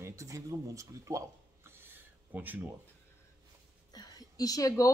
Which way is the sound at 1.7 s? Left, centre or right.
Right.